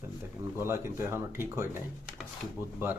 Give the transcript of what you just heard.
দেখেন গলা কিন্তু এখনো ঠিক হয় নাই। আজকে বুধবার।